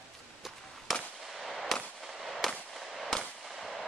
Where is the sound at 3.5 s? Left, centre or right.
Centre.